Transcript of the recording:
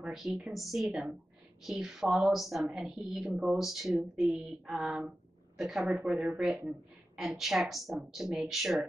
Where he can see them, he follows them, and he even goes to the cupboard where they're written and checks them to make sure.